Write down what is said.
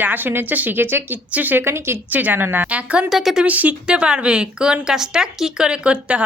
যা শুনেছো শিখেছো, কিচ্ছু শেখনি, কিচ্ছু জানো না। এখন থেকে তুমি শিখতে পারবে কোন কাজটা কি করে করতে হয়।